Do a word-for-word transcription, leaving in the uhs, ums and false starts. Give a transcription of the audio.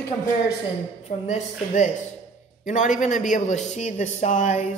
Comparison from this to this. You're not even gonna be able to see the size.